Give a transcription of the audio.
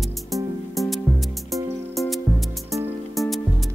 (no speech)